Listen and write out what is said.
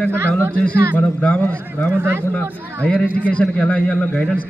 Develop చేసి మన గ్రామం తరఫున హయ్యర్ ఎడ్యుకేషన్కి ఎలా అయ్యాలో గైడెన్స్.